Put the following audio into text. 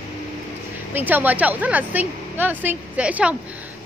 Mình trồng vào chậu rất là xinh, rất là xinh, dễ trồng.